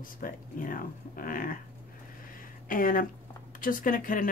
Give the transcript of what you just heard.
But you know. And I'm just going to cut